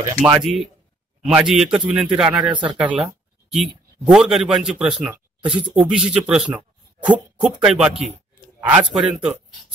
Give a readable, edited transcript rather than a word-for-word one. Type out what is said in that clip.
माझी एकच विनंती राहणार आहे सरकारला की गोरगरिबांचे प्रश्न तसेच ओबीसीचे प्रश्न खूप खूप काही बाकी आहे. आजपर्यंत.